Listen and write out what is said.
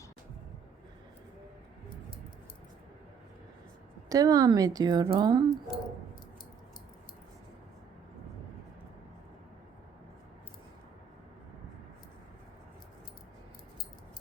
Devam ediyorum.